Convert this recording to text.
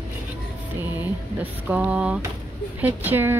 See the skull picture.